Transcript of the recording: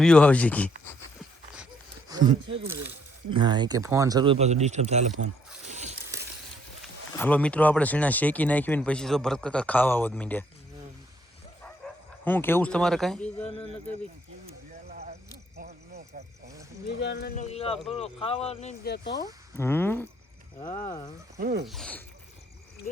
View આવશે કે. હા, એ કે ફોન શરૂ હોય પાછું ડિસ્ટર્બ ચાલે ફોન. હાલો મિત્રો, આપણે સીણા શેકી નાખ્યું ને પછી જો ભરત કાકા ખાવા આવત મીંડ્યા. હું કેવું છે તમારે કાંઈ? બીજાને ખાવા નહીં દેતો. હમ. હા.